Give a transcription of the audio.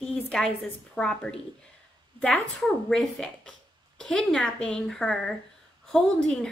These guys' property. That's horrific. Kidnapping her, holding